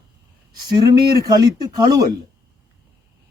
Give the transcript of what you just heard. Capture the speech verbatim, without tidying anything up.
சிறுநீர் கழித்து கழுவல்ல.